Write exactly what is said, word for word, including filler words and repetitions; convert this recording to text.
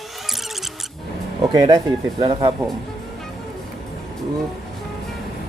โอเคได้ สี่สิบ แล้วนะครับผมปึ๊บ